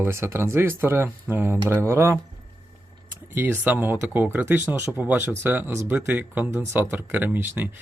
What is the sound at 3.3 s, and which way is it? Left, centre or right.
Speech, right.